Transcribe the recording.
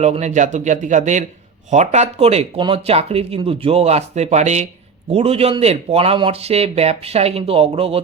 লগ্নের জাতক জাতিকাদের হঠাৎ করে কোনো চাকরির কিন্তু যোগ আসতে পারে। গুরুজনদের পরামর্শে ব্যবসায় কিন্তু অগ্রগতি।